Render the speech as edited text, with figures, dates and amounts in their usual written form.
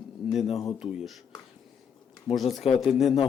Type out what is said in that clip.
Не наготуєш. Можна сказати, не.